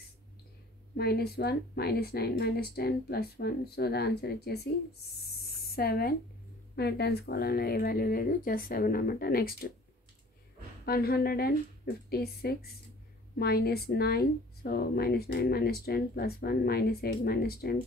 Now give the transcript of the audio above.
Minus 1 minus 9 minus 10 plus 1. So the answer వచ్చేసి 7. మన tens కాలంలో ఏ వాల్యూ లేదు, జస్ట్ 7 అనమాట. Next 156 minus 9. So minus 9 minus 10 plus 1 minus 8 minus 10.